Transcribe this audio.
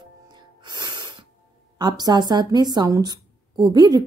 आप साथ साथ में साउंड्स को भी।